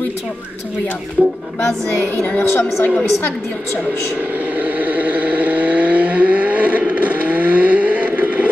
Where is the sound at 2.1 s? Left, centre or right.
Left.